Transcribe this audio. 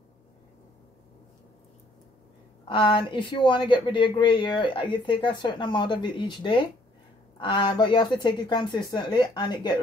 And if you want to get rid of your gray hair, you take a certain amount of it each day. But you have to take it consistently and it get